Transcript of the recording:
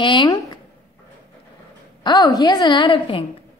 Pink. Oh, here's another pink.